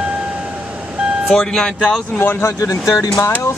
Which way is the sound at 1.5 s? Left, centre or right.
Centre.